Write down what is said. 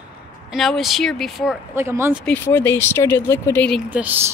And I was here before, like a month before they started liquidating this.